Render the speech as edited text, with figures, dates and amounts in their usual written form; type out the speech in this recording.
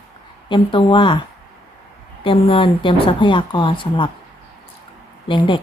เตรียมตัว เตรียมเงิน เตรียมทรัพยากรสำหรับ เลี้ยงเด็ก